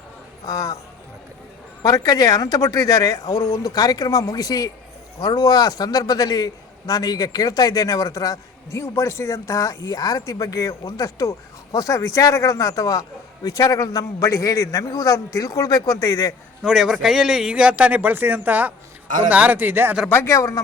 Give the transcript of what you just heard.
ಪರಕಜೆ ಅನಂತ ಭಟ್ರು ಇದ್ದಾರೆ. ಅವರು ಒಂದು ಕಾರ್ಯಕ್ರಮ ಮುಗಿಸಿ ಹೊರಡುವ ಸಂದರ್ಭದಲ್ಲಿ ನಾನು ಈಗ ಕೇಳ್ತಾ ಇದ್ದೇನೆ ಅವರ ಹತ್ರ, ನೀವು ಬಳಸಿದಂತಹ ಈ ಆರತಿ ಬಗ್ಗೆ ಒಂದಷ್ಟು ಹೊಸ ವಿಚಾರಗಳನ್ನು ಅಥವಾ ವಿಚಾರಗಳನ್ನು ನಮ್ಮ ಬಳಿ ಹೇಳಿ, ನಮಗೂ ಅದನ್ನು ತಿಳ್ಕೊಳ್ಬೇಕು ಅಂತ ಇದೆ. ನೋಡಿ, ಅವರ ಕೈಯಲ್ಲಿ ಈಗ ತಾನೇ ಬಳಸಿದಂತಹ ಒಂದು ಆರತಿ ಇದೆ. ಅದರ ಬಗ್ಗೆ ಅವರು ನಮ್ಮ.